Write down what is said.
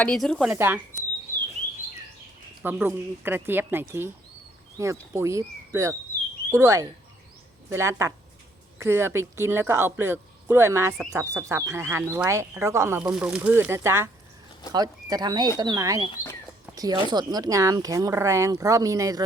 วัสดีทุกคนนะจ๊ะ บำรุงกระเจี๊ยบหน่อยที เนี่ยปุ๋ยเปลือกกล้วย เวลาตัด เครือไปกินแล้วก็เอาเปลือกกล้วยมาสับๆสับๆหั่นๆไว้ แล้วก็เอามาบำรุงพืชนะจ๊ะ เขาจะทำให้ต้นไม้เนี่ย เขียวสดงดงามแข็งแรง เพราะมีไนโตร